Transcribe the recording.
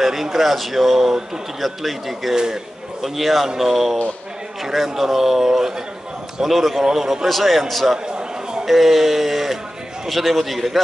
Ringrazio tutti gli atleti che ogni anno ci rendono onore con la loro presenza e cosa devo dire?